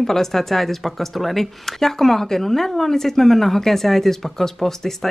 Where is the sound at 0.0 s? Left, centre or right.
Centre.